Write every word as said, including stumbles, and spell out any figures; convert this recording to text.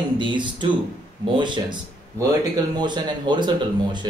These two motions, vertical motion and horizontal motion.